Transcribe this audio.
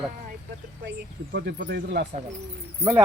20 ರೂಪಾಯಿ. 20-25 ಲಾಸ್ ಆಗಲ್ಲ. ಆಮೇಲೆ.